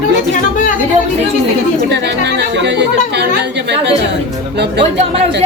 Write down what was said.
ওটা রান্না না, ওইটা যে চাল ডাল যে মাইপা দেওয়া। ওই তো আমার।